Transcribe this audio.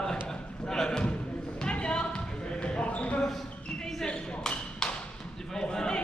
8-9。1分1分。1分1分。